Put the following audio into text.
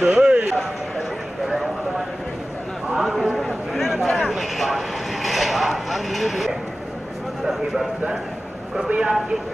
सभी भक्तगण कृपया।